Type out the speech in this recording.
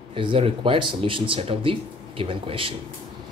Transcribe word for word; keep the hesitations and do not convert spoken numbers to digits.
Is the required solution set of the given question.